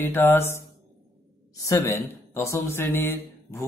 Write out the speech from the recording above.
7 দশম শ্রেণীর।